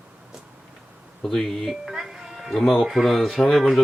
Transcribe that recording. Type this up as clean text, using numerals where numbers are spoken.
저도 이 음악 어플은 사용해 본 적.